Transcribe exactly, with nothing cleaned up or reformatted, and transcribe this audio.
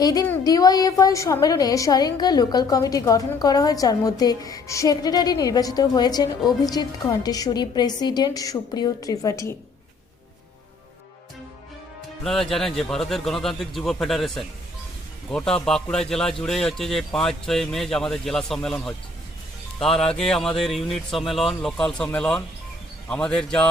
এই দিন ডিওয়াইএফআই সম্মেলনে সারেঙ্গা লোকাল কমিটি গঠন করা হয়, যার মধ্যে সেক্রেটারি নির্বাচিত হয়েছেন অভিজিৎ ঘণ্টেশ্বরী, প্রেসিডেন্ট সুপ্রিয় ত্রিপাঠী। আপনারা জানেন যে ভারতের গণতান্ত্রিক যুব ফেডারেশন গোটা বাঁকুড়া জেলা জুড়ে হচ্ছে যে পাঁচ ছয় মে যে আমাদের জেলা সম্মেলন হচ্ছে। তার আগে আমাদের ইউনিট সম্মেলন, লোকাল সম্মেলন, আমাদের যা।